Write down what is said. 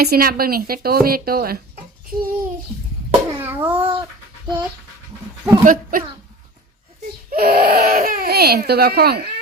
สินับเบิ่งนี่จักโตมีจักโตอ่ะ สี่ ห้า หก เจ็ด เอ้ย นี่ตัวแบบของ